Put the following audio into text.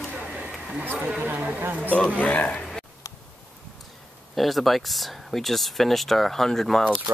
That must feel good on our gums. Oh, yeah. There's the bikes. We just finished our 100 miles.